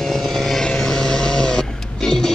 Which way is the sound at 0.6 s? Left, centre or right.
Centre.